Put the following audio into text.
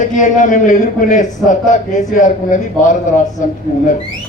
రాజకీయంగా మేము ఎదుర్కొనే సత్తా కేసీఆర్ ఉన్నది, భారత రాష్ట్ర సమితికి ఉన్నది.